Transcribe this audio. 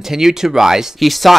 Continued to rise, he sought